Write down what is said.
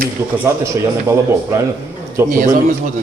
Міг доказати, що я не балабол, правильно? Тобто ви Ні, я з вами згоден.